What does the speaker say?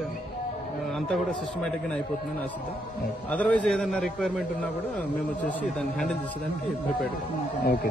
అంతా కూడా సిస్టమేటిక్ గానే అయిపోతుందని ఆశిద్దాం. అదర్వైజ్ ఏదైనా రిక్వైర్మెంట్ ఉన్నా కూడా మేము వచ్చేసి దాన్ని హ్యాండిల్ చేసేదానికి ప్రిపేర్డ్. ఓకే.